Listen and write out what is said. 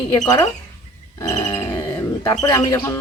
ইয়ে করো। তারপরে আমি যখন